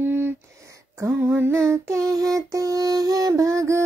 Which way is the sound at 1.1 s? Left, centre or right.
Right.